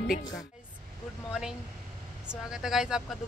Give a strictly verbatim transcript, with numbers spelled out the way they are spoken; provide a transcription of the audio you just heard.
Tikka. Good morning, स्वागत है guys आपका।